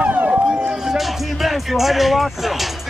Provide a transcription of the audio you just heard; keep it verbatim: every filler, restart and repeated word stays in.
seventeen minutes, we'll head to the locker room.